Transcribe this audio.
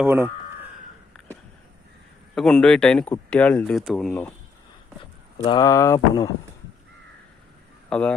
പോണു. അത് കൊണ്ടുപോയിട്ട് അതിന് കുട്ടികളുണ്ട് തോന്നുന്നു. അതാ പോണു, അതാ.